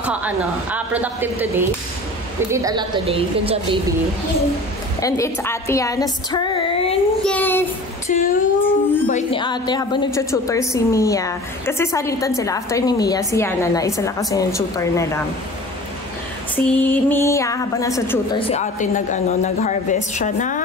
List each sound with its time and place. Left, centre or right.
0.0 s a woman's voice: centre
5.0 s a woman's voice: centre
7.2 s child singing: centre
8.1 s a sound: left
9.0 s a woman's voice: centre
16.5 s a woman's voice: centre; by 20.6 s left